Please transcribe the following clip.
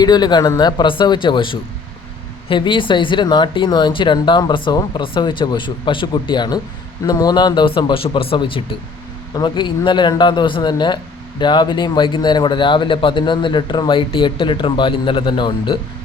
വീഡിയോയിൽ കാണുന്ന പ്രസവിച്ച പശു ഹെവി സൈസിൽ നാട്ടിൽ നിന്ന് വാങ്ങിച്ച് രണ്ടാം പ്രസവം പ്രസവിച്ച പശുക്കുട്ടിയാണ്. ഇന്ന് മൂന്നാം ദിവസം പശു പ്രസവിച്ചിട്ട് നമുക്ക് ഇന്നലെ രണ്ടാം ദിവസം തന്നെ രാവിലെയും വൈകുന്നേരം കൂടെ രാവിലെ 11 ലിറ്ററും വൈകിട്ട് 8 ലിറ്ററും പാൽ ഇന്നലെ തന്നെ ഉണ്ട്.